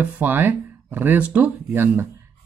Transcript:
Five raise to n.